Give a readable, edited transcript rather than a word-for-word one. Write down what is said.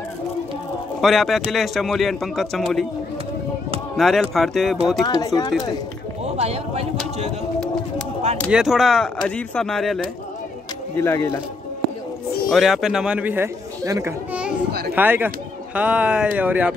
और यहाँ पे अखिलेश चमोली एंड पंकज चमोली नारियल फाड़ते हुए बहुत ही खूबसूरती से। ये थोड़ा अजीब सा नारियल है, गीला गीला। और यहाँ पे नमन भी है इनका, हाय का हाय। और यहाँ।